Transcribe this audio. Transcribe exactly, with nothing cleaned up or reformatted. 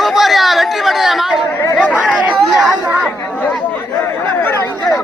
சூப்பர்யா, வெற்றி பெற்ற மாடு.